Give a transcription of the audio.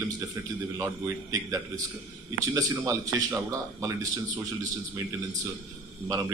Definitely they will not go take that risk. ఈ చిన్న సినిమాలు చేసినా కూడా మళ్ళీ distance, social distance maintenance మనం.